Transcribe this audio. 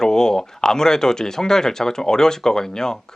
아무래도 이 송달 절차가 좀 어려우실 거거든요.